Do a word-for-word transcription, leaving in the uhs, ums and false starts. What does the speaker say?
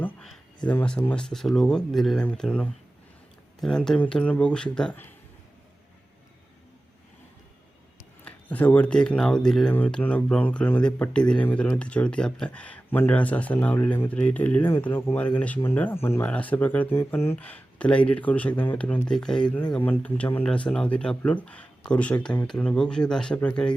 एकदम असं मस्त असं लोगो दिलेला आहे मित्रांनो. त्यानंतर मित्रांनो बघू शकता असं वरती एक नाव दिलेलं आहे मित्रांनो, ब्राऊन कलरमध्ये पट्टी दिली आहे मित्रांनो, त्याच्यावरती आपल्या मंडळाचं असं नाव लिहिलं आहे मित्रांनो. इथे लिहिलं आहे मित्रांनो कुमार गणेश मंडळ मनमाड. अशा प्रकारे तुम्ही पण त्याला एडिट करू शकता मित्रांनो. ते काही नाही का मन तुमच्या मंडळाचं नाव तिथे अपलोड करू शकता मित्रांनो. बघू शकता अशा प्रकारे.